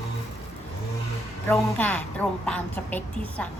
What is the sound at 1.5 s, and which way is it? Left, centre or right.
A woman's voice, centre.